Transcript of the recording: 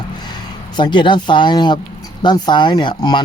สังเกตด้านซ้ายนะครับ ด้านซ้ายเนี่ยมัน